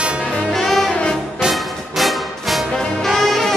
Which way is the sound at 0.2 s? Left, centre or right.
Left.